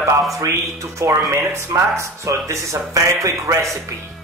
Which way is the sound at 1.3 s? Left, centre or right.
Right.